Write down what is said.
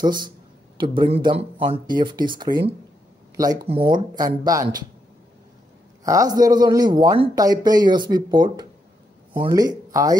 To bring them on TFT screen like mode and band. As there is only one Type A USB port, only I